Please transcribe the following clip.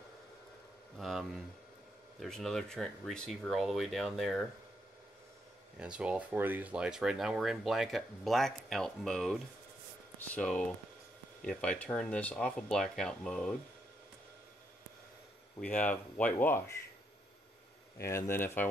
There's another receiver all the way down there. And so all four of these lights. Right now we're in blackout mode. So if I turn this off of blackout mode, we have whitewash. And then if I